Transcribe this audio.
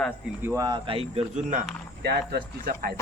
असतील किंवा काही गरजूंना त्या ट्रस्टीचा फायदा.